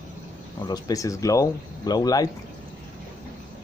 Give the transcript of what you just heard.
O los peces glow light.